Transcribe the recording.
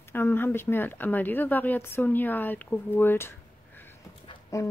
Habe ich mir halt einmal diese Variation hier halt geholt. Und